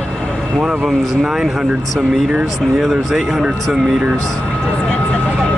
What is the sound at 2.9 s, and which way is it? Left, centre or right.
Speech, centre.